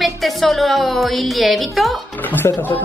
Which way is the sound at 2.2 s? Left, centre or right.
Left.